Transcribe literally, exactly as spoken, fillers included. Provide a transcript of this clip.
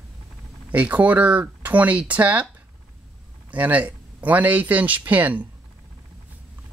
A quarter twenty tap and a one eighth inch pin.